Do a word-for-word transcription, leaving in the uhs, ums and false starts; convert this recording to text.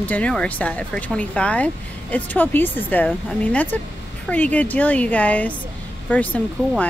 Dinnerware set for twenty-five dollars. It's twelve pieces though. I mean, that's a pretty good deal, you guys, for some cool ones.